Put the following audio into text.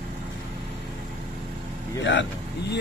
यार ये।